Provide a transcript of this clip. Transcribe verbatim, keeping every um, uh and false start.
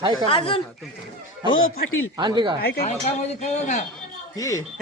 आहे का? अजून. हो पाटील. आणली का? आहे का? ही.